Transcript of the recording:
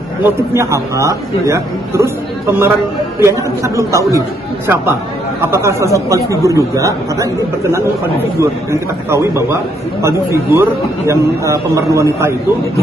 Motifnya apa, ya? Terus pemeran prianya kan kita belum tahu nih siapa. Apakah salah satu public figure juga? Karena ini berkenaan dengan public figure. Dan kita ketahui bahwa public figure yang pemeran wanita itu.